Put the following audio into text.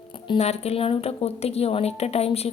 নারকেল নাড়ুটা করতে গিয়ে অনেকটা টাইম।